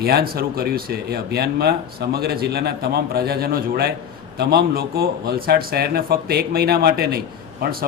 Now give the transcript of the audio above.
અભિયાન શરૂ કર્યું છે. એ અભિયાનમાં સમગ્ર જિલ્લાના તમામ પ્રજાજનો જોડાય, તમામ લોકો વલસાડ શહેરને ફક્ત એક મહિના માટે નહીં પણ.